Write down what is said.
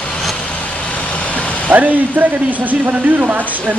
En die trekker die is voorzien van een Duramax. Een